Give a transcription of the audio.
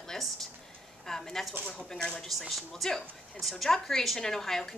List, and that's what we're hoping our legislation will do. And so job creation in Ohio can